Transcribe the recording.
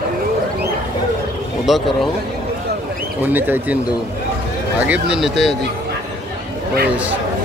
وذكر اهو، والنتايتين دول عاجبني النتاية دي كويس.